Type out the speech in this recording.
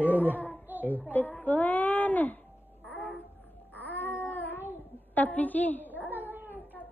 Tức quá nè. Tập đi chứ.